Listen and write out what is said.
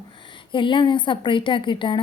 എല്ലാം ഞാൻ സെപ്പറേറ്റ് ആക്കിയിട്ടാണ്.